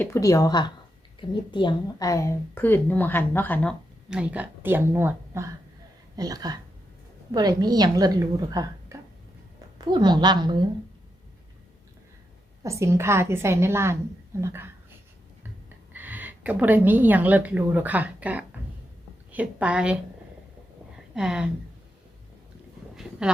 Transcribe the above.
ฮ็ดผู้เดียวค่ะ ก็มีเตียง พื้นอยู่หม้องหั้นเนาะค่ะเนาะ อันนี้ก็เตียงนวดเนาะค่ะ นั่นแหละค่ะ บ่ได้มีอิหยังเลิศหรูดอกค่ะ ก็พู้นหม่องล้างมือ ก็สินค้าที่ใช้ในร้านนั่นล่ะค่ะ ก็บ่ได้มีอิหยังเลิศหรูดอกค่ะ ก็เฮ็ดไป นั่นล่ะ